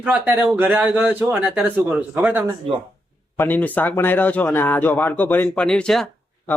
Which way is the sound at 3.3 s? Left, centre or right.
Left.